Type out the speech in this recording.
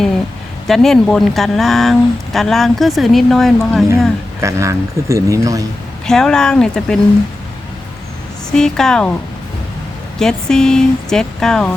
จะเน้นบนกันล่างกันล่างคือซื้อนิดหน้อยบ่คะเนี่ย การล่างคือถือนิดหน่อย แถวล่างเนี่ยจะเป็น49 74 79